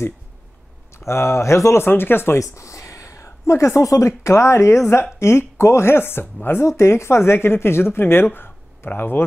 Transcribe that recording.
Resolução de questões. Uma questão sobre clareza e correção. Mas eu tenho que fazer aquele pedido primeiro para você.